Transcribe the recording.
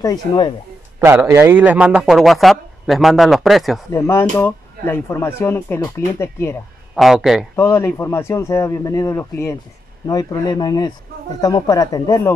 19. Claro, y ahí les mandas por WhatsApp, les mandan los precios. Les mando la información que los clientes quieran. Ah, ok. Toda la información sea bienvenido a los clientes. No hay problema en eso. Estamos para atenderlo.